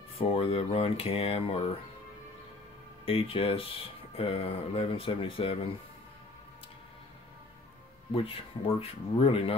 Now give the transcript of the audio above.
For the Runcam or HS 1177, which works really